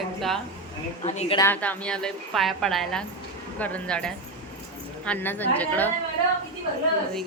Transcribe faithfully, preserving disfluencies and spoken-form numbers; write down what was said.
आणि इकडे आता आम्ही आलोय पाया पडायला करंजाड्यात अण्णा त्यांच्याकडं.